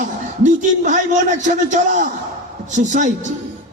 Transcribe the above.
দু তিন ভাই বোন একসাথে চলা, সোসাইটি।